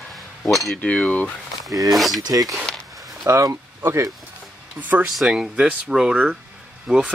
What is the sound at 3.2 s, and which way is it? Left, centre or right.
Speech, right.